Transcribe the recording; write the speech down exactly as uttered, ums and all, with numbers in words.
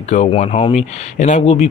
Go One Homie, and I will be